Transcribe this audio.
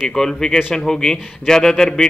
की क्वालिफिकेशन होगी। ज़्यादातर।